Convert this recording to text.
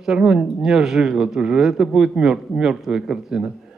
Все равно не оживет уже, это будет мертвая картина.